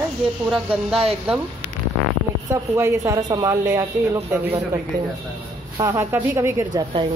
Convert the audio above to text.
ये पूरा गंदा एकदम मिक्सअप हुआ, ये सारा सामान ले आके ये लोग डिलीवर करते हैं। हाँ हाँ, कभी कभी गिर जाता है।